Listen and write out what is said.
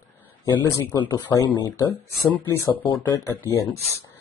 L is equal to 5 meter, simply supported at ends.